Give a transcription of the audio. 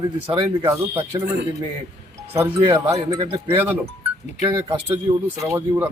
ఇది సరైనది కాదు. తక్షణమే దీన్ని సరిచేయాలా. ఎందుకంటే పేదలు, ముఖ్యంగా కష్టజీవులు, శ్రమజీవులు.